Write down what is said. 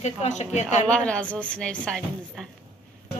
Kaşık yeterli. Allah razı olsun ev sahibimizden.